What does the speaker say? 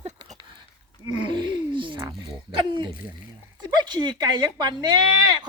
สามโบกได้เรื่องนี้ สิมาขี่ไก่ยังปันแน่